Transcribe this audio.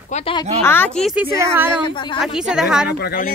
¿Cuántas aquí? Ah, aquí sí se dejaron. Aquí se dejaron.